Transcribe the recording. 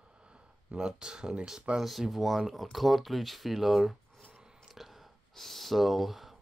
Not an expensive one, a cartridge filler. So.